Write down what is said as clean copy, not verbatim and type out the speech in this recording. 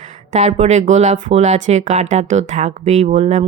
তারপরে গোলাপ ফুল আছে, কাঁটা তো থাকবেই বললাম।